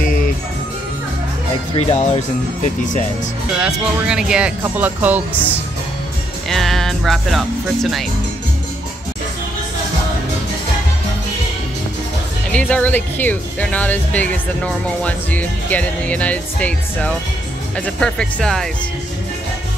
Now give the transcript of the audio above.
Like $3.50. So that's what we're gonna get, a couple of Cokes, and wrap it up for tonight. And these are really cute. They're not as big as the normal ones you get in the United States, so that's a perfect size.